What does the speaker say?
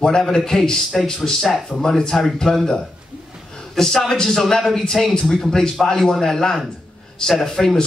Whatever the case, stakes were set for monetary plunder. The savages will never be tamed till we can place value on their land, said a famous